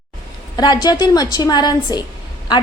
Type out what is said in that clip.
राज्यातील मच्छीमारांचे.